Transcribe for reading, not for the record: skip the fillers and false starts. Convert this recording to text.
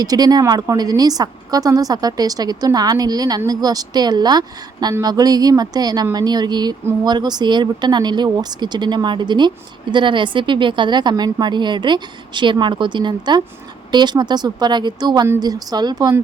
ಕಿಚಡಿನೇ ಮಾಡ್ಕೊಂಡಿದ್ದೀನಿ. ಸಖತ್ ಅಂದ್ರೆ ಸಖತ್ ಟೇಸ್ಟಾಗಿತ್ತು. ನಾನಿಲ್ಲಿ ನನಗೂ ಅಷ್ಟೇ ಅಲ್ಲ, ನನ್ನ ಮಗಳಿಗೆ ಮತ್ತು ನಮ್ಮ ಮನೆಯವ್ರಿಗೆ ಮೂವರಿಗೂ ಸೇರಿಬಿಟ್ಟು ನಾನಿಲ್ಲಿ ಓಟ್ಸ್ ಕಿಚಡಿನೇ ಮಾಡಿದ್ದೀನಿ. ಇದರ ರೆಸಿಪಿ ಬೇಕಾದರೆ ಕಮೆಂಟ್ ಮಾಡಿ ಹೇಳ್ರಿ, ಶೇರ್ ಮಾಡ್ಕೋತೀನಂತ. ಟೇಸ್ಟ್ ಮಾತ್ರ ಸೂಪರಾಗಿತ್ತು. ಒಂದು ಸ್ವಲ್ಪ ಒಂದು.